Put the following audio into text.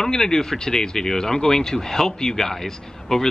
What I'm going to do for today's video is I'm going to help you guys over